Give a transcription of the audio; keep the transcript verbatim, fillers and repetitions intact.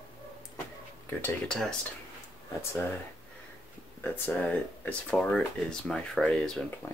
Go take a test. That's, uh, that's, uh, as far as my Friday has been planned.